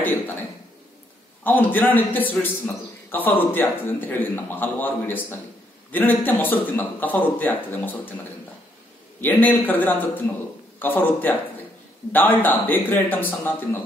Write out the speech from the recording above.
ಇರ್ತಾನೆ, ಅವನು ದಿನನಿತ್ಯ ಸ್ವೀಟ್ಸ್ ತಿನ್ನೋದು ಕಫ ವೃದ್ಧಿ ಆಗ್ತದೆ ಅಂತ ಹೇಳಿದ್ದೀನಿ ನಮ್ಮ ಹಲವಾರು ವಿಡಿಯೋಸ್ನಲ್ಲಿ. ದಿನನಿತ್ಯ ಮೊಸರು ತಿನ್ನೋದು ಕಫ ವೃದ್ಧಿ ಆಗ್ತದೆ ಮೊಸರು ತಿನ್ನೋದ್ರಿಂದ. ಎಣ್ಣೆಯಲ್ಲಿ ಕರೆದಿರೋಂಥದ್ದು ತಿನ್ನೋದು ಕಫ ವೃದ್ಧಿ ಆಗ್ತದೆ. ಡಾಲ್ಡಾ ಬೇಕರಿ ಐಟಮ್ಸ್ ಅನ್ನ ತಿನ್ನೋದು.